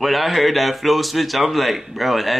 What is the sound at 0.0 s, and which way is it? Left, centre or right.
A man's voice, centre.